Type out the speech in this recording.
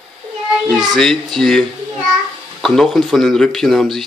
Ihr seht, die Knochen von den Rippchen haben sich